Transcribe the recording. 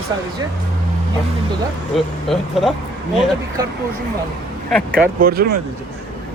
Sadece 20 bin dolar. Ön taraf? Niye? Orada bir kart borcum var. Kart borcunu mu ödeyeceğim?